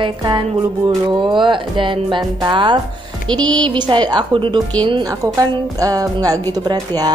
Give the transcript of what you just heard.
Bulu-bulu dan bantal. Jadi bisa aku dudukin, aku kan nggak gitu berat ya.